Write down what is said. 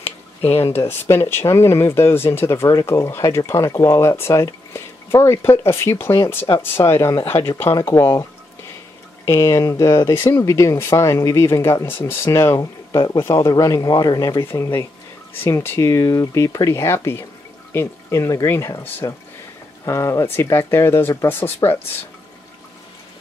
and spinach. I'm going to move those into the vertical hydroponic wall outside. I've already put a few plants outside on that hydroponic wall, and they seem to be doing fine. We've even gotten some snow, but with all the running water and everything, they seem to be pretty happy in the greenhouse. So let's see, back there, those are Brussels sprouts.